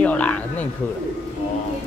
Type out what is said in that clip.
有啦，内科了。哦。